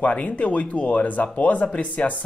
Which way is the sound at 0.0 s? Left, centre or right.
Left.